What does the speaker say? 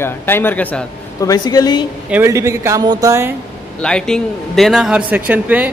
Timer के साथ। तो बेसिकली MLDP के काम होता है लाइटिंग देना हर सेक्शन पे।